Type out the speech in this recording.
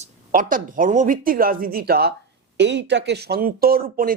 অর্থাৎ ধর্মভিত্তিক রাজনীতিটা, এইটাকে সন্তর্পণে।